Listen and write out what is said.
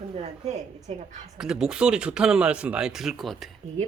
분들한테 제가 가서 근데 목소리 좋다는 말씀 많이 들을 것 같아.